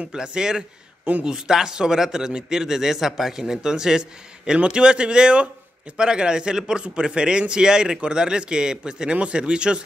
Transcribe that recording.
Un placer, un gustazo, ¿verdad?, transmitir desde esa página. Entonces, el motivo de este video es para agradecerle por su preferencia y recordarles que pues tenemos servicios.